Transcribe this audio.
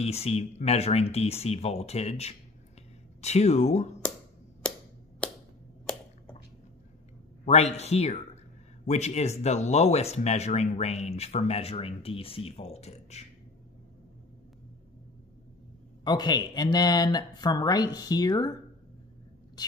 Measuring DC voltage to right here, which is the lowest measuring range for measuring DC voltage. Okay, and then from right here